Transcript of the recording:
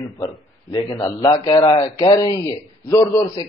पर, लेकिन अल्लाह कह रहा है, कह रहे हैं ये जोर जोर से।